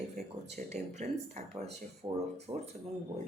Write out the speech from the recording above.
করছে টেম্পারেন্স, তারপর আসছে four of swords এবং ওয়ার্ল্ড।